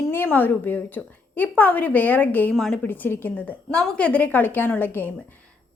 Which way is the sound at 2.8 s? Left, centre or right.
Left.